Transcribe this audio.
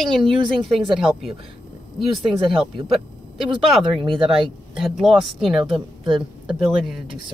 And using things that help you. Use things that help you. But it was bothering me that I had lost, you know, the ability to do